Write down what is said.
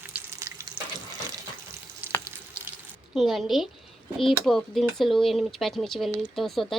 ఇంకండి ఈ పోపు దినుసులు, ఎండుమిర్చి, పచ్చిమిర్చి, వెల్లుల్లితో సుధా.